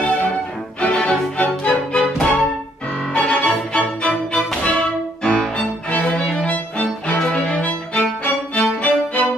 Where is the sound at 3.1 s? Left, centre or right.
Left.